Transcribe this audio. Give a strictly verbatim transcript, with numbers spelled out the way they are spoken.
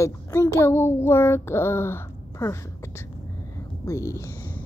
I think it will work uh perfectly.